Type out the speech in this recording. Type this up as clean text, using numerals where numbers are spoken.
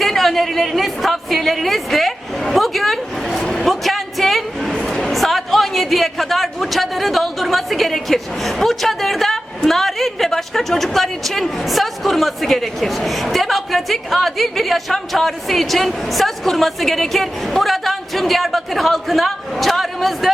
Önerileriniz, tavsiyelerinizle bugün bu kentin saat 17'ye kadar bu çadırı doldurması gerekir. Bu çadırda Narin ve başka çocuklar için söz kurması gerekir. Demokratik, adil bir yaşam çağrısı için söz kurması gerekir. Buradan tüm Diyarbakır halkına çağrımızdır.